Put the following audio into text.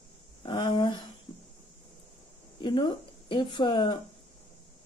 If